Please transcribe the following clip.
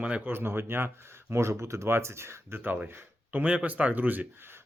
Мене кожного дня може бути 20 деталей. Тому якось так, друзі.